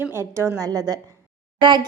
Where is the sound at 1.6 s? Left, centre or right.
Right.